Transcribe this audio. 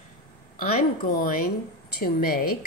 I'm going to make